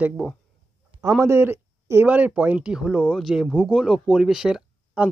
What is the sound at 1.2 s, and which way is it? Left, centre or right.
Speech, right.